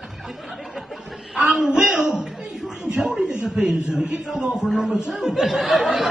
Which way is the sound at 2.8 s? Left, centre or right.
Centre.